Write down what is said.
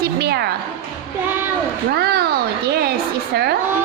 Bear? Round. Round. Yes, it's a.